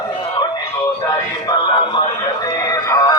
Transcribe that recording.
Vote দিব দাঁড়িপাল্লা মার্কাতে।